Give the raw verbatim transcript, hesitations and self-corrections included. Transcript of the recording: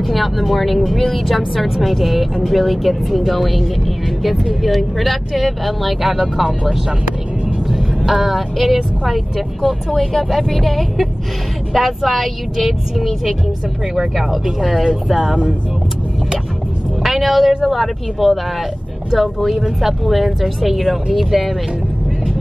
Working out in the morning really jumpstarts my day and really gets me going and gets me feeling productive and like I've accomplished something. Uh, it is quite difficult to wake up every day. That's why you did see me taking some pre-workout because, um, yeah. I know there's a lot of people that don't believe in supplements or say you don't need them, and